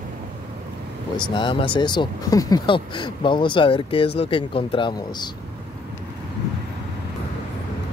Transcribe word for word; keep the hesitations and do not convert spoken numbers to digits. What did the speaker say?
Pues nada más eso. Vamos a ver qué es lo que encontramos.